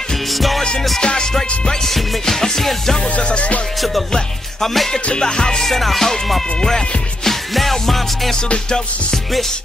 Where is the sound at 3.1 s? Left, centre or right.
Left.